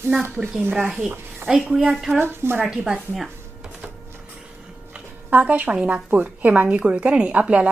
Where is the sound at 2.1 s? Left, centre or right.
Right.